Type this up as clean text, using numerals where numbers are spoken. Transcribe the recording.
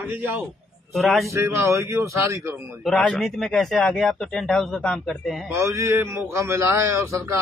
तो सेवा होगी वो सारी करूंगा। तो राजनीति में कैसे आ गए आप? तो टेंट हाउस का काम करते हैं। बाबू जी ये मौका मिला है और सरकार।